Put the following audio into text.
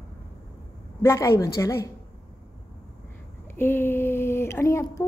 Black I भन्छ यसलाई। ए, अनि यहाँ।